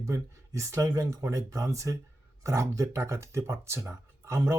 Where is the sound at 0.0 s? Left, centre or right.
Right.